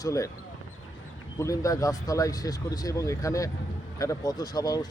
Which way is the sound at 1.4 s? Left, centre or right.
Centre.